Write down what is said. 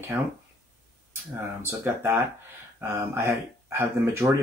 Account. So I've got that. I have the majority